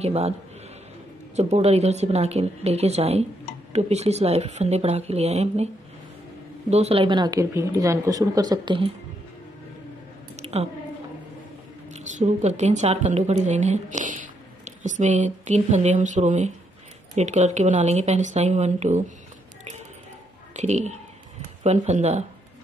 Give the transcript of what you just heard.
के बाद जब बॉर्डर इधर से बना के लेके जाएं तो पिछली सिलाई फंदे बढ़ा के ले आए। अपने दो सिलाई बना के भी डिज़ाइन को शुरू कर सकते हैं। आप शुरू करते हैं। 4 फंदों का डिज़ाइन है, इसमें 3 फंदे हम शुरू में रेड कलर के बना लेंगे। पहले सिलाई में 1 2 3 1 फंदा।